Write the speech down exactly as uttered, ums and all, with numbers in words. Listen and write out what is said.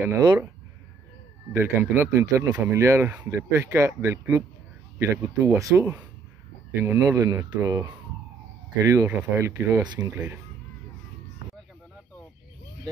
Ganador del Campeonato Interno Familiar de Pesca del Club Piracutú Guazú, en honor de nuestro querido Rafael Quiroga Sinclair. El campeonato.